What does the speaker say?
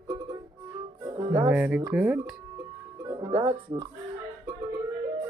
Very good. That's.